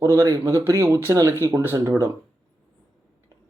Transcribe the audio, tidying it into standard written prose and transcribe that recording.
ஒருவரை மிகப்பெரிய உச்ச நிலைக்கு கொண்டு சென்றுவிடும்.